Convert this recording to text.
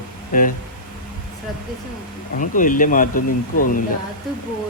ഏ? ശ്രദ്ധിച്ചു നോക്കി. നമുക്ക് വലിയ മാറ്റമൊന്നും എനിക്ക് തോന്നുന്നില്ല. അതുപോലെ.